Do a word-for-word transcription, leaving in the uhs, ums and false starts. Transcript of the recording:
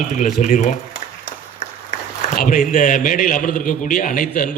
வாழ்த்துக்களை சொல்லிடுவோம். அப்புறம் இந்த மேடையில் அமர்ந்திருக்கக்கூடிய அனைத்து அன்பு.